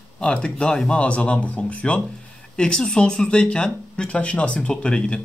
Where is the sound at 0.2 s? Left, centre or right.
Centre.